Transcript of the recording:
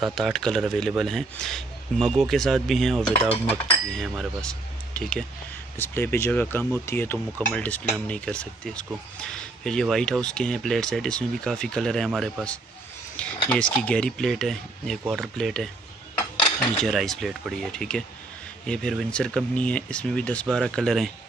7-8 colour available हैं, मगों के साथ भी हैं और विदाउट मग के भी हैं हमारे पास, ठीक है। डिस्प्ले पे जगह कम होती है तो मुकम्मल डिस्प्ले हम नहीं कर सकते इसको। फिर ये वाइट हाउस के हैं प्लेट सेट, इसमें भी काफ़ी कलर है हमारे पास। ये इसकी गहरी प्लेट है, ये क्वार्टर प्लेट है, नीचे राइस प्लेट पड़ी है, ठीक है। ये फिर विंसर कंपनी है, इसमें भी 10-12 कलर हैं।